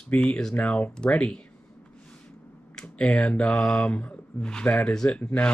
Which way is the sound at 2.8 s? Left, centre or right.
Centre.